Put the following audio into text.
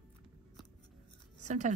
Sometimes